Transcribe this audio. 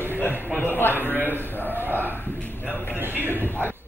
That was the cue.